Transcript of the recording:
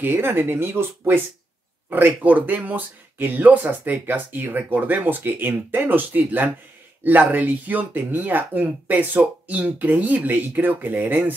Que eran enemigos, pues recordemos que los aztecas y recordemos que en Tenochtitlan la religión tenía un peso increíble y creo que la herencia